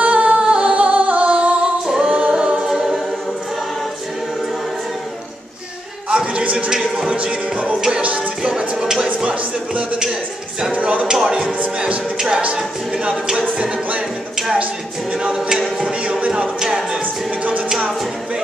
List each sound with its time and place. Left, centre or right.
0.0 s singing: right
0.4 s music: right
1.6 s a capella: centre
2.6 s choir: centre
6.0 s a sound: right
7.4 s music: right
8.4 s music: centre
9.2 s a sound: right
11.1 s music: centre
15.2 s a capella: centre
16.0 s music: right
16.5 s music: centre